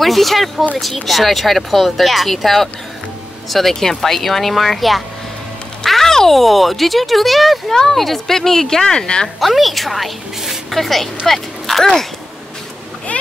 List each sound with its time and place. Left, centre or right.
0.0 s a woman's voice: centre
9.4 s a woman's voice: centre
13.1 s splash: left